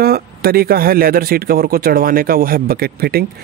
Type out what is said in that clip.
तरीका है leather seat cover को चढ़वाने का, वो है बकेट फिटिंग।